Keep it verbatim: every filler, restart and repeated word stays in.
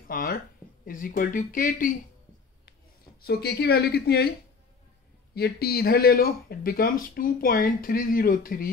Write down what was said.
R is equal to K T. So K की value कितनी आई? ये T इधर ले लो, it becomes two point three zero three.